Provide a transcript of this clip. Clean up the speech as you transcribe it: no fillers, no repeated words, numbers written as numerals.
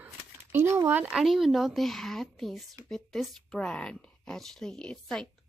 You know what? I didn't even know they had these with this brand. Actually, it's like